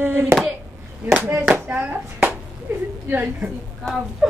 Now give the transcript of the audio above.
MT. Shout out. You're.